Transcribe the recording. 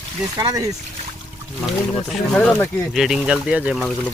মাছগুলো কত সুন্দর গ্রেডিং জাল দিয়ে যে মাছগুলো।